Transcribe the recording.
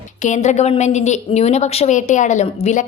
കേന്ദ്ര ഗവൺമെന്റിന്റെ ന്യൂനപക്ഷ വേട്ടയാടലും വില.